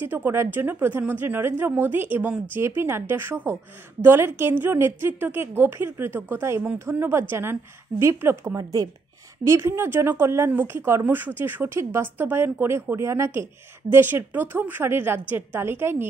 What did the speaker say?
করার জন্য প্রধানমন্ত্রী নরেন্দ্র মোদী এবং জেপি নাড্ডা সহ দলের কেন্দ্রীয় নেতৃত্বকে গভীর কৃতজ্ঞতা এবং ধন্যবাদ জানান বিপ্লব কুমার দেব। বিভিন্ন জনকল্যাণমুখী কর্মসূচি সঠিক বাস্তবায়ন করে হরিয়ানাকে দেশের প্রথম সারির রাজ্যের তালিকায় নিয়ে।